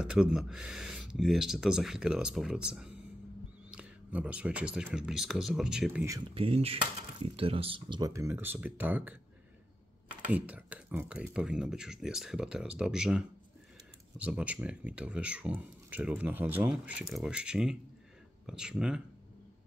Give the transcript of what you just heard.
Trudno. Jeszcze to za chwilkę do Was powrócę. Dobra, słuchajcie, jesteśmy już blisko. Zobaczcie, 55. I teraz złapiemy go sobie tak. I tak. Ok, powinno być już, jest chyba teraz dobrze. Zobaczmy, jak mi to wyszło. Czy równo chodzą? Z ciekawości. Patrzmy.